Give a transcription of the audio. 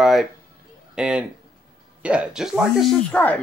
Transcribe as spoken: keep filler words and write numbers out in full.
And yeah, just like and subscribe.